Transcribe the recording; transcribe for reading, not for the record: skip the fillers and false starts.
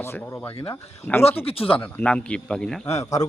আমার বড় বাগিনা, ওরা তো কিছু জানে না। নাম কি বাগিনা? হ্যাঁ, ফারুক।